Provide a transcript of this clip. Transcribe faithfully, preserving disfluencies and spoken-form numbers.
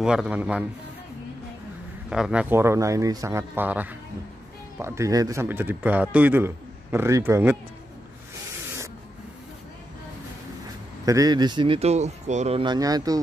Keluar teman-teman, karena corona ini sangat parah. Pak D-nya itu sampai jadi batu itu loh, ngeri banget. Jadi di sini tuh coronanya itu.